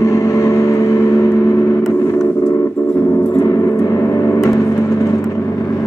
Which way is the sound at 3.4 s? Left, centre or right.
Left.